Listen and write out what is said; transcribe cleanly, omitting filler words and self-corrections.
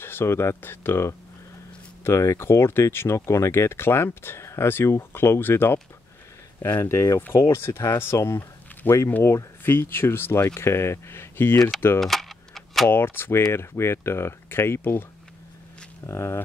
so that the cordage not gonna get clamped as you close it up. And of course it has some way more features, like here the parts where the cable